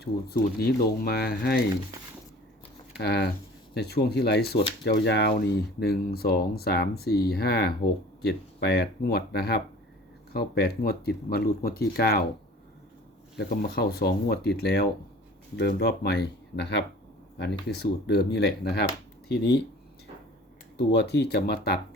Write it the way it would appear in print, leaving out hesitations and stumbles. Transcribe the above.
สูตรนี้ลงมาให้ ในช่วงที่ไลฟ์สดยาวๆนี่1 2 3 4 5 6 7 8 งวดนะครับ เข้า 8 งวดติดมาหลุดงวดที่ 9 แล้วก็มาเข้า 2 งวดติดแล้ว เดิมรอบใหม่นะครับ อันนี้คือสูตรเดิมนี่แหละนะครับ ทีนี้ ตัวที่จะมาตัด